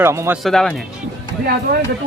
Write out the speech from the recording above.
આમાં મસ્ત જ આવે ને.